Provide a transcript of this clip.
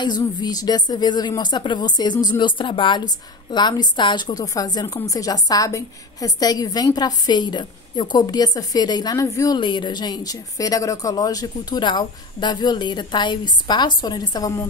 Mais um vídeo, dessa vez eu vim mostrar pra vocês um dos meus trabalhos lá no estágio que eu tô fazendo, como vocês já sabem, hashtag vem pra feira. Eu cobri essa feira aí lá na Violeira, gente, Feira Agroecológica e Cultural da Violeira, tá aí o espaço onde eles estavam montando.